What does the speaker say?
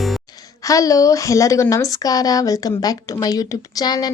Hello, ಎಲ್ಲರಿಗೂ ನಮಸ್ಕಾರ. Welcome back to my YouTube channel.